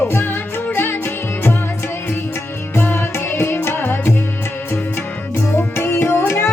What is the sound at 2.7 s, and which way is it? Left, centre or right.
Music, left.